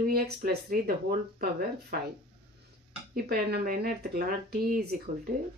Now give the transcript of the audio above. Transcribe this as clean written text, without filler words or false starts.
2x plus 3 the whole power 5. இப்போ நம்ம என்ன எடுத்துக்கலாம்? T is equal to